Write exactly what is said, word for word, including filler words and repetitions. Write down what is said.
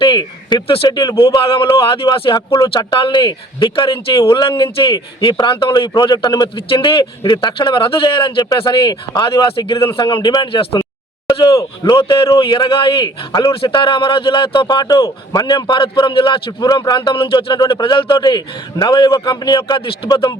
Fifth schedule భూభాగంలో ఆదివాసీ హక్కులు చట్టాలని ధిక్కరించి, ఉల్లంఘించి ఈ ప్రాంతంలో ఈ ప్రాజెక్ట్ అనుమతి ఇచ్చింది. ఇది తక్షణమే రద్దు చేయాలని చెప్పేసి ఆదివాసీ గిరిజన సంఘం డిమాండ్ చేస్తుంది. రోజు లోతేరు, ఎరగాయి, అల్లూరి సీతారామరాజు జిల్లాతో పాటు మన్యం, పార్వతీపురం జిల్లా చిప్పురం ప్రాంతం నుంచి వచ్చినటువంటి ప్రజలతోటి నవయుగ కంపెనీ యొక్క దిష్టిబొమ్మం.